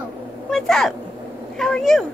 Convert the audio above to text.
What's up? How are you?